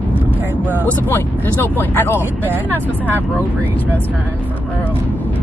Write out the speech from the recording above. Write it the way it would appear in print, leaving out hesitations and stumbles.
Okay, well. What's the point? There's no point at all. But you're not supposed to have road rage, best friend, for real.